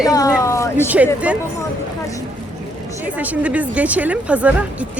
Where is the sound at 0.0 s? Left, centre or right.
Centre.